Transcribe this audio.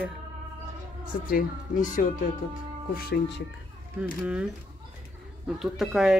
Смотри, несет этот кувшинчик. Угу. Ну, тут такая